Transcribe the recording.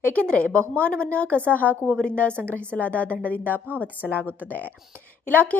ಏಕೆಂದರೆ ಬಹುಮಾನವನ್ನ ಕಸ ಹಾಕುವವರಿಂದ ಸಂಗ್ರಹಿಸಲಾದ ದಂಡದಿಂದ ಪಾವತಿಸಲಾಗುತ್ತದೆ. ಇಲಾಖೆ.